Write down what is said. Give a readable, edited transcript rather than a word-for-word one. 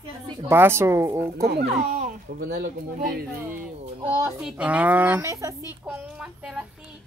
Vaso o ¿cómo? No. O ponerlo como un DVD o si tenés una mesa así con un mantel así.